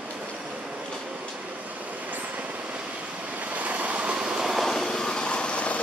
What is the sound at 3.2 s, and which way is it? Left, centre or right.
Waves, right.